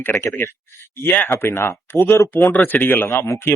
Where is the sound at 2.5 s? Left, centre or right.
Left.